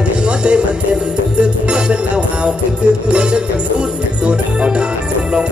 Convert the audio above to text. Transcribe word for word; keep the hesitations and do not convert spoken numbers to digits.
หัวใจมันเต้นตึกตึกมันเป็นเอาหาวคือคือตัวฉันอยากสู้อยากสู้เอาหน้าสมลง